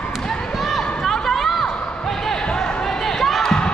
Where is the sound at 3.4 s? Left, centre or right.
Centre.